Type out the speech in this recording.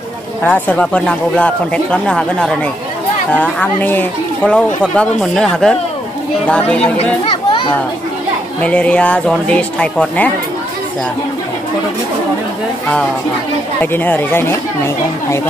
दा सोरबाफोर नांगौब्ला कन्टेक्ट खालामनो हागोन आरो नै आंनि कलाव हरबाबो मोननो हागोन। दा बेबायदिनो malaria, jaundice, typhoid ने। आदसा, बेबायदिनो ओरैजाय नै मैगं थाइगं।